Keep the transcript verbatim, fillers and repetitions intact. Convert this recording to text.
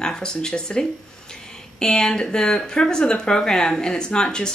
Afrocenchicity. And the purpose of the program, and it's not just